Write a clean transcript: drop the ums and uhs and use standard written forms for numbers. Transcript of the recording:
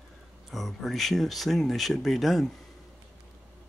So pretty soon they should be done.